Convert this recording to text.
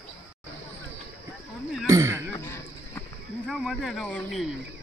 Ormi lo lo. Insang ma de lo ormi.